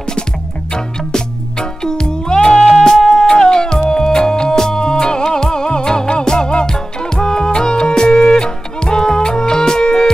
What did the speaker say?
Ooh, oh.